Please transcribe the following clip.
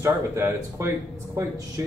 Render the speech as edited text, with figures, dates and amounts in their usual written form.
Start with that. It's quite